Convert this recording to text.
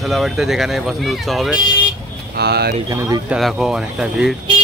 বাড়িতে, যেখানে বসন্ত উৎসব হবে। আর এখানে ভিড়টা দেখো, অনেকটা ভিড়।